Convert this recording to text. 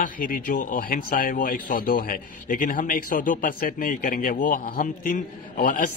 आखिरी जो हिंदसा है वो 102 है, लेकिन हम 102 पर सेट नहीं करेंगे, वो हम 3 और।